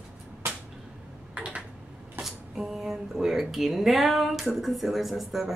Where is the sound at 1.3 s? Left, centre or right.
Right.